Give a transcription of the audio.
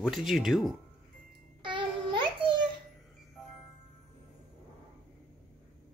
What did you do? I'm ready.